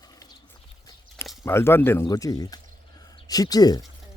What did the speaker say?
말도 안 되는 거지. 쉽지?